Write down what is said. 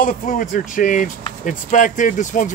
All the fluids are changed, inspected. This one's